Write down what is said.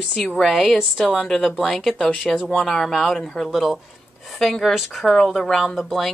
Lucy Ray is still under the blanket, though she has one arm out and her little fingers curled around the blanket.